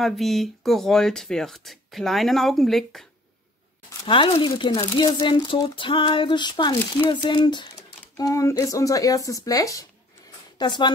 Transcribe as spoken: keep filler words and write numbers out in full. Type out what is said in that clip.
Wie gerollt wird. Kleinen Augenblick. Hallo liebe Kinder, wir sind total gespannt. Hier sind und ist unser erstes Blech. Das war